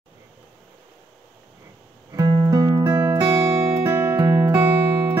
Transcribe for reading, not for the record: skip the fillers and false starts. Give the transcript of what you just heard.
(no speech)